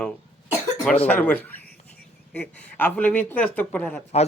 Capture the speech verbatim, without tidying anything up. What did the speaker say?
पडसार म्हण आपलं वीत नसतं कोणाला.